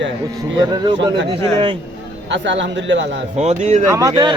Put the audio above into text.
ওই সুগারেরও গেল দিছি নাই। আচ্ছা, আলহামদুলিল্লাহ ভালো আছে। হ্যাঁ, দিয়ে যাই। আমাদের।